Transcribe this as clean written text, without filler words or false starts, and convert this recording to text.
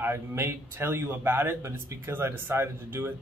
I may tell you about it, but it's because I decided to do it.